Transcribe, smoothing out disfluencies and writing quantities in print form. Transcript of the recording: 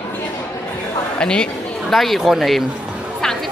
อันนี้ได้กี่คนนะเอ็ม